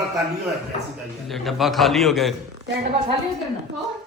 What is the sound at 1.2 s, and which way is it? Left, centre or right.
Speech, centre.